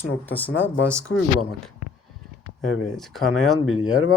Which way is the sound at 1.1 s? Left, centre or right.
Left.